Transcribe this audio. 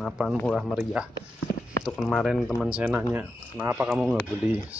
Murah meriah. Itu kemarin teman saya nanya, kenapa kamu nggak beli?